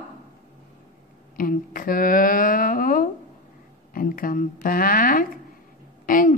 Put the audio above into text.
and curl and come back and